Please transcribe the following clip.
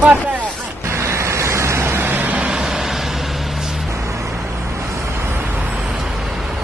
Forte.